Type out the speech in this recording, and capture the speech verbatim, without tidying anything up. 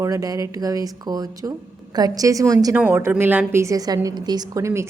కూడా డైరెక్ట్గా వేసుకోవచ్చు. కట్ చేసి ఉంచిన water melon pieces అన్నిటిని తీసుకొని మిక్సీ.